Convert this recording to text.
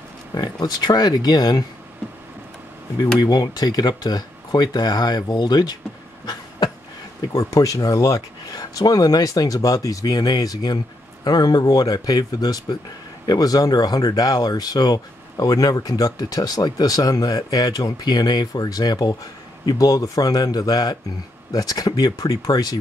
All right, let's try it again. Maybe we won't take it up to quite that high a voltage. I think we're pushing our luck. It's one of the nice things about these VNAs. Again, I don't remember what I paid for this, but it was under $100, so I would never conduct a test like this on that Agilent PNA, for example. You blow the front end of that, and that's going to be a pretty pricey